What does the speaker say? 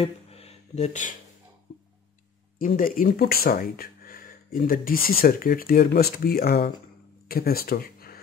That in the input side, in the DC circuit, there must be a capacitor.